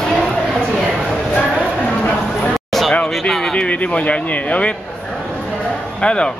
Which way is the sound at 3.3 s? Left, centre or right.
Centre.